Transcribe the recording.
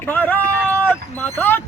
Bharat Mata.